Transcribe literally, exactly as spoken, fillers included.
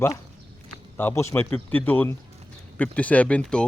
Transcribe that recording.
Ba? Tapos may fifty doon, fifty-seven to.